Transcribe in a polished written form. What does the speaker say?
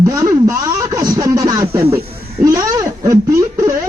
Gum బాగా strengthen అవుతుంది. ఇలా టీత్ లో.